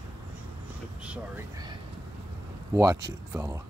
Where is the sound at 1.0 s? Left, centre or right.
Centre.